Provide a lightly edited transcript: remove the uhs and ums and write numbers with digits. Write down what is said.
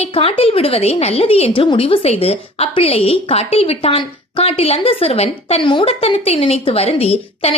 காட்டில் விடுவதே நல்லது என்று முடிவு செய்து அப்பிள்ளையை காட்டில் விட்டான். காட்டில் அந்த சிறுவன் தன் மூடத்தனத்தை நினைத்து வருந்தி.